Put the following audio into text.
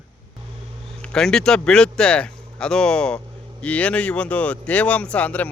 ಖಂಡಿತ ಬೀಳುತ್ತೆ. ಅದು ಈ ಒಂದು ತೇವಾಂಶ ಅಂದರೆ.